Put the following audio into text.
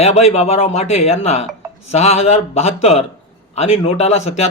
मायाबाई बाबाराव माठे यांना 6072 आणि नोटाला 77.